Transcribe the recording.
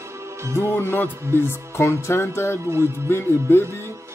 Do not be contented with being a baby.